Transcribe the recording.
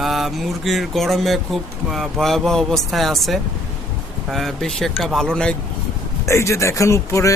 মুরগির গরমে খুব ভয়াবহ অবস্থায় আছে, বেশি একটা ভালো নাই। এই যে দেখেন উপরে।